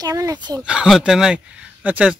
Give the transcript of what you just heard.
কেমন আছেন? তা নাই। আচ্ছা।